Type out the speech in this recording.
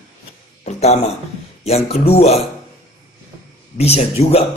Pertama. Yang kedua, bisa juga.